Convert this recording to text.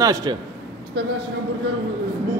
14. 14 hamburgerów z.